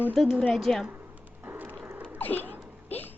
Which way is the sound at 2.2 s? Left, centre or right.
Left.